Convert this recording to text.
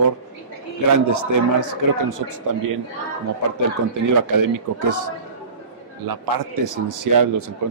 Grandes temas. Creo que nosotros también, como parte del contenido académico, que es la parte esencial de los encuentros.